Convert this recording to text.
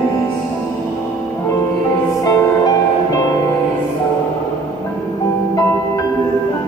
(no speech)